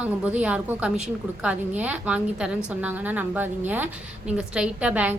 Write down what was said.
வாங்கும்போது யாருக்கும் கமிஷன் கொடுக்காதீங்க. வாங்கி தரேன்னு சொன்னாங்கன்னா நம்பாதீங்க. நீங்கள் ஸ்ட்ரைட்டாக பேங்க்.